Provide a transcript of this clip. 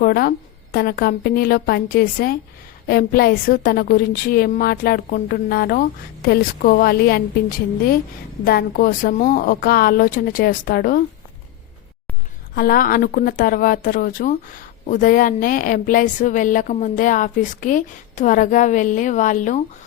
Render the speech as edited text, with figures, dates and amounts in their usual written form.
కూడా తన కంపెనీలో పనిచేసే ఎంప్లాయీస్ తన గురించి ఏం మాట్లాడుకుంటున్నారో తెలుసుకోవాలి అనిపించింది. దానికోసము ఒక ఆలోచన చేస్తాడు. అలా అనుకున్న తర్వాత రోజు ఉదయాన్నే ఎంప్లాయీస్ వెళ్ళకముందే ఆఫీస్కి త్వరగా వెళ్ళి వాళ్ళు.